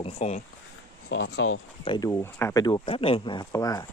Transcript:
ผมคง ขอเข้าไปดูหาไปดูแป๊บหนึ่งนะครับเพราะว่า